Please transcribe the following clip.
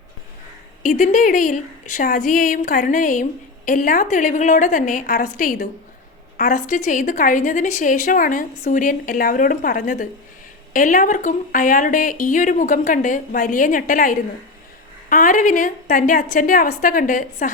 ഇതിന്റെ ഇടയിൽ ഷാജിയെയും കരുണനെയും എല്ലാ തെളിവുകളോടെ തന്നെ അറസ്റ്റ് ചെയ്തു. അറസ്റ്റ് ചെയ്ത് കഴിഞ്ഞതിന് ശേഷമാണ് സൂര്യൻ എല്ലാവരോടും പറഞ്ഞത്. എല്ലാവർക്കും അയാളുടെ ഈയൊരു മുഖം കണ്ട് വലിയ ഞെട്ടലായിരുന്നു. ആരവിന് തന്റെ അച്ഛന്റെ അവസ്ഥ കണ്ട്.